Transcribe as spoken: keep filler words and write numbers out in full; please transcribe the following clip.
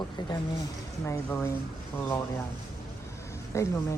Kremi, Maybelline, L'Oreal dhe Lumene.